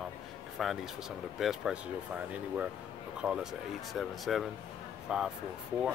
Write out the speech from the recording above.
You can find these for some of the best prices you'll find anywhere. Or call us at 877-544.